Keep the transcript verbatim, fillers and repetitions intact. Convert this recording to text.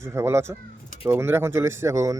সবাই ভালো আছো। তো বন্ধুরা, এখন চলে এসেছি এখন।